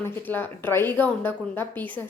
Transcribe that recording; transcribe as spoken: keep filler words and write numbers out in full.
మనకి ఇట్లా డ్రైగా ఉండకుండా పీసెస్.